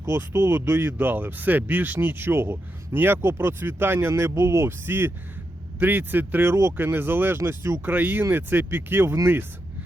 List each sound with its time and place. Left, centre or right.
0.0 s speech: right